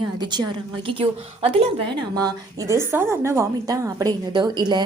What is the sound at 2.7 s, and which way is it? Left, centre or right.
Speech, right.